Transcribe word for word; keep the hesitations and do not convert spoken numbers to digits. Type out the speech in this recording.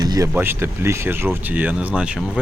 Є, бачите, пліхи жовті, я не знаю, чим.